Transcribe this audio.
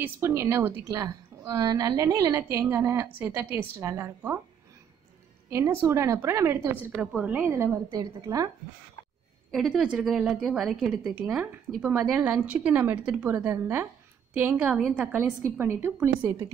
Teaspoon எண்ணெய் ஊற்றிக்கலாம். நல்லெண்ணெய் இல்லைன்னா தேங்காய் எண்ணெய் சேர்த்தா டேஸ்ட் நல்லாயிருக்கும். எண்ணெய் சூடான அப்புறம் நம்ம எடுத்து வச்சுருக்கிற பொருளை இதில் வறுத்து எடுத்துக்கலாம். எடுத்து வச்சுருக்கிற எல்லாத்தையும் வதக்கி எடுத்துக்கலாம். இப்போ மதியானம் லஞ்சுக்கு நம்ம எடுத்துகிட்டு போகிறதா இருந்தால் தேங்காவையும் தக்காளியும் ஸ்கிப் பண்ணிவிட்டு புளி சேர்த்துக்கலாம்.